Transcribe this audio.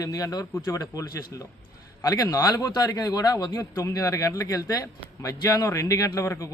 8 గంటల వరకు కూర్చోబెట్టారు పోలీస్ స్టేషన్లో. అలాగే 4వ తారీఖున కూడా ఉదయం 9:30 గంటలకు వెళ్తే మధ్యాహ్నం 2 గంటల వరకు.